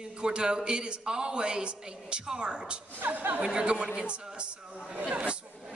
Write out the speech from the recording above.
Corteau, it is always a charge when you're going against us. So.